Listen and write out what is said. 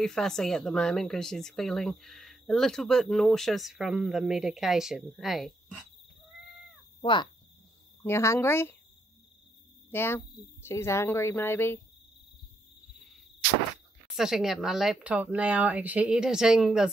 Fussy at the moment because she's feeling a little bit nauseous from the medication. Hey, what? You're hungry? Yeah, she's hungry maybe. Sitting at my laptop now, actually editing this.